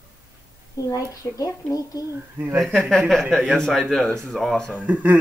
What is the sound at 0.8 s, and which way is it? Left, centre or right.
Speech, left.